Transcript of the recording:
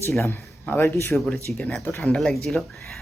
ছিলাম, আবার কি শুয়ে পড়েছি কেন, এত ঠান্ডা লাগছিল।